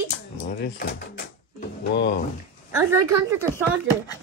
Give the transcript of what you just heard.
What is it? Wow. Also, I come to the charger.